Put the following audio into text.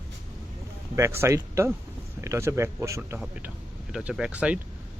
Back সাইডটা, এটা হচ্ছে ব্যাক পোর্শনটা হবে, এটা হচ্ছে ব্যাক সাইড।